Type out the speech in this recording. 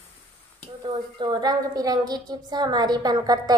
तो दोस्तों, रंग बिरंगी चिप्स हमारी बनकर।